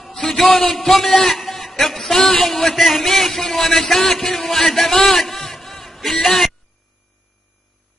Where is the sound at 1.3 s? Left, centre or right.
Centre.